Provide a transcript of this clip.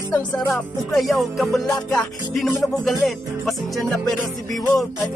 Ang sarap, ug ayaw kabalaka. Di naman ako galit, pasensya na pero si B-Wolf ay.